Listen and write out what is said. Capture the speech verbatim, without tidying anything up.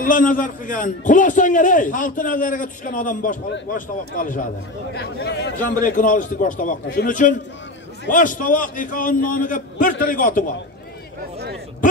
Alloh nazar qilgan, Quloq solinglar, ey. Xalqni nazariga tushgan odam bosh bosh tovoqqa olishadi. Biz ham bir ikki olishdik bosh tovoqqa. Shuning uchun bosh tovoq ikkovini nomiga bir tirik oti bor.